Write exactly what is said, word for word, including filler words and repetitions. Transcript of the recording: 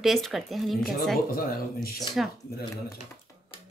Test करते हैं हलीम कैसा है। बहुत पसंद आएगा। अच्छा। मेरे अल्लाह ने चाहा।